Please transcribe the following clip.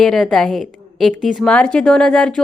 कार्यरत आहेत. 31 मार्च 2024.